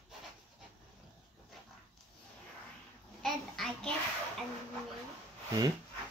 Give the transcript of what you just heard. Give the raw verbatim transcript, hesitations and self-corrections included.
And I get a name. Hmm?